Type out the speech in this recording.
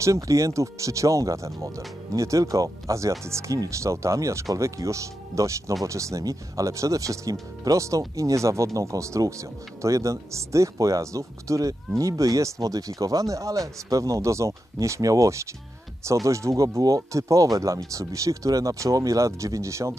Czym klientów przyciąga ten model? Nie tylko azjatyckimi kształtami, aczkolwiek już dość nowoczesnymi, ale przede wszystkim prostą i niezawodną konstrukcją. To jeden z tych pojazdów, który niby jest modyfikowany, ale z pewną dozą nieśmiałości, co dość długo było typowe dla Mitsubishi, które na przełomie lat 90.